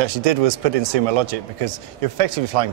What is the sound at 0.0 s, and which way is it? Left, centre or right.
Speech, right.